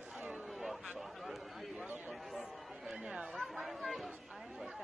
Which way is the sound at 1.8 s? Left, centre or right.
Right.